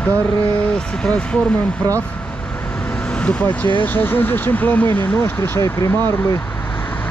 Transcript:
Dar se transformă în praf după aceea și ajunge și în plămânii noștri și ai primarului.